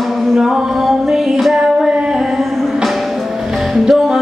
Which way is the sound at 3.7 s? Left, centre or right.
Centre.